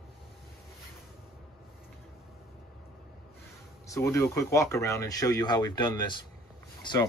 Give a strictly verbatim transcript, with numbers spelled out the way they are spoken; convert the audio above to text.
So we'll do a quick walk around and show you how we've done this. So.